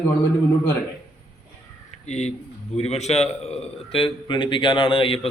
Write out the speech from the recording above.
Government മുന്നോട്ട് വരട്ടെ. ഈ ഭൂരിപക്ഷത്തെ പ്രീണിപ്പിക്കാനാണ് അയ്യപ്പ.